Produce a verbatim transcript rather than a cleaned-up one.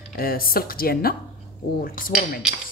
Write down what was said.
السلق ديالنا والقزبر ومعدنوس.